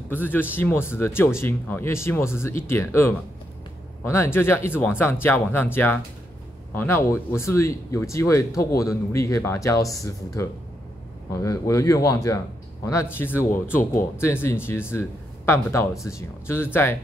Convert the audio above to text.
不是就 CMOS 的救星哦，因为 CMOS 是1.2嘛，哦，那你就这样一直往上加，往上加，哦，那我是不是有机会透过我的努力可以把它加到10伏特？哦，我的愿望这样，哦，那其实我做过这件事情，其实是办不到的事情哦，就是在。